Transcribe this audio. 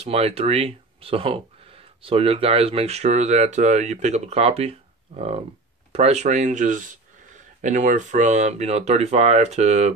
My 3. So you guys make sure that you pick up a copy. Price range is anywhere from, you know, 35 to